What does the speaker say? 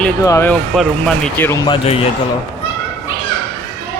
લીધું. હવે ઉપર રૂમમાં, નીચે રૂમમાં જઈએ. ચલો.